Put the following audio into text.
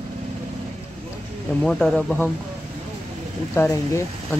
ये मोटर अब हम उतारेंगे।